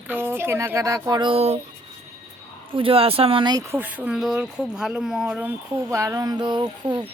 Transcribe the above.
তো কেনাকাটা করো। পুজো আসা মানেই খুব সুন্দর, খুব ভালো মহরম, খুব আনন্দ, খুব।